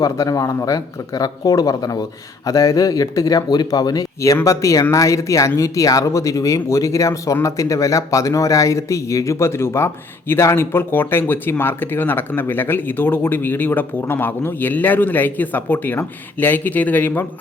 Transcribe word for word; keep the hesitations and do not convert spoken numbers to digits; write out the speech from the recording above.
വർധനവാണെന്ന് പറയാം, റെക്കോർഡ് വർധനവ്. അതായത് എട്ട് ഗ്രാം ഒരു പവന് എൺപത്തി എണ്ണായിരത്തി അഞ്ഞൂറ്റി അറുപത് രൂപയും ഒരു ഗ്രാം സ്വർണത്തിന്റെ വില പതിനോരായിരത്തി എഴുപത് രൂപ. ഇതാണിപ്പോൾ കോട്ടയം, കൊച്ചി മാർക്കറ്റുകൾ നടക്കുന്ന വിലകൾ. ഇതോടുകൂടി വീഡിയോ ഇവിടെ പൂർണ്ണമാകുന്നു. എല്ലാവരും ഒന്ന് ലൈക്ക് സപ്പോർട്ട് ചെയ്യണം. ലൈക്ക് ചെയ്ത് കഴിയുമ്പം.